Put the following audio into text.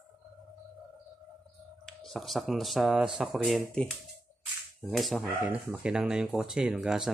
Saksak mo na sa kuryente. Guys, oh, okay na. Makinang na yung kotse. Hinugasan.